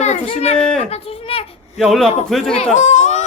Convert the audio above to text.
조심해. 아빠 조심해. 야, 얼른 아빠 구해줘야겠다.